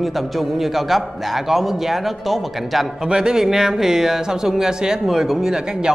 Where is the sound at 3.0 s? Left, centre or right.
Centre.